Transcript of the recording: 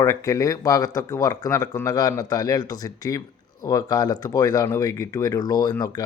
പുഴയ്ക്കൽ ഭാഗത്തൊക്കെ വർക്ക് നടക്കുന്ന കാരണത്താൽ ഇലക്ട്രിസിറ്റി കാലത്ത് പോയതാണ്, വൈകിട്ട് വരുള്ളൂ എന്നൊക്കെ.